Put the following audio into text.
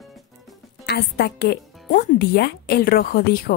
Hasta que un día el rojo dijo: